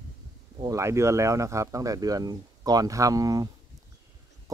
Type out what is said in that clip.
โอ้หลายเดือนแล้วนะครับ ตั้งแต่เดือนก่อนทำ